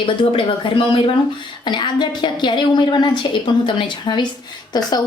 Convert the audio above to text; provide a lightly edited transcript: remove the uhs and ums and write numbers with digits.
એ બધું આપણે વઘારમાં ઉમેરવાનું અને આ ગાંઠિયા ક્યારે ઉમેરવાના છે એ પણ હું તમને જણાવીશ. તો સૌ